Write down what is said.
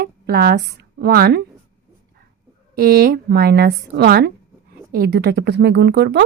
Plus one a minus one, এই দুটাকে প্রথমে গুণ করব।